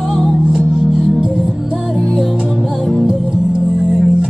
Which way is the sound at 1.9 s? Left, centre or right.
Centre.